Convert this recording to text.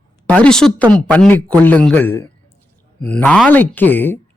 பரிசுத்தம் பண்ணிக்கொள்ளுங்கள். நாளைக்கு.